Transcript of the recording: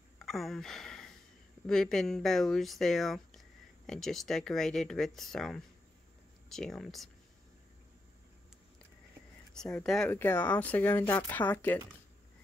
Ribbon bows there, and just decorated with some gems. So that would go also go in that pocket.